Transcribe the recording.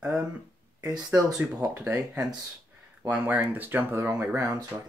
It's still super hot today, hence why I'm wearing this jumper the wrong way round so I can